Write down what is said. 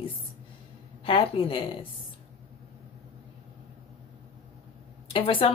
Happiness. And for some